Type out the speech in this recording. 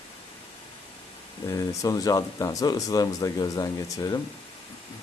Sonucu aldıktan sonra ısılarımızı da gözden geçirelim.